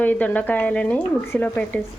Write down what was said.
ఈ దొండకాయలని మిక్సీలో పెట్టేసి.